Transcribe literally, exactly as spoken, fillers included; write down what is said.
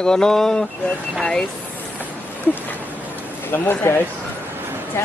Kono. Guys. Nemu, guys.